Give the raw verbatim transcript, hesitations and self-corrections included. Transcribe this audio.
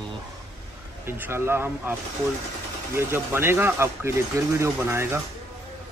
तो इंशाल्लाह हम आपको ये जब बनेगा आपके लिए फिर वीडियो बनाएगा।